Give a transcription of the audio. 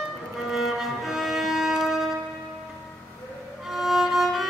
(no speech)